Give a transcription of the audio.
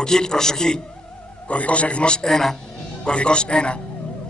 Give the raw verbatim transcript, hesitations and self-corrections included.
Κικ, προσοχή. Κωδικός αριθμός ένα. Κωδικός ένα.